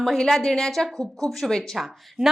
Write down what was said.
महिला दिनाच्या खूप खूप शुभेच्छा.